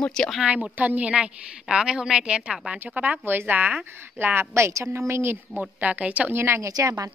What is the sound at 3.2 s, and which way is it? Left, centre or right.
A woman's voice, right.